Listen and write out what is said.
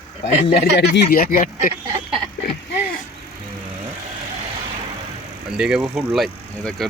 പല്ലടിച്ചാടി ചിരിയാ കേട്ട്. വണ്ടിയൊക്കെ ഇപ്പോൾ ഫുള്ളായി. ഇതൊക്കെ.